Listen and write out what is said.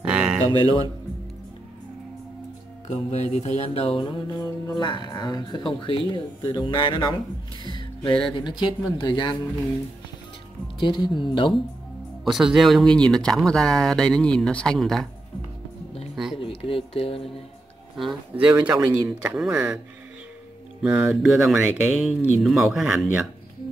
À. Cầm về luôn. Cầm về thì thời gian đầu nó lạ cái không khí từ Đồng Nai nó nóng, về đây thì nó chết mất thời gian, chết hết đống. Ủa sao rêu trong kia nhìn nó trắng mà ra đây nó nhìn nó xanh người ta? Đây, cái bị cái rêu têu này. À, rêu bên trong này nhìn trắng mà đưa ra ngoài này cái nhìn nó màu khác hẳn nhỉ?